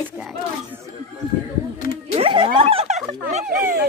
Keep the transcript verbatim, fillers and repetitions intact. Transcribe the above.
Guys.